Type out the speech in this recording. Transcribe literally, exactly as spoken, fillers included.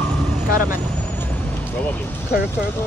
Caramel. Probably.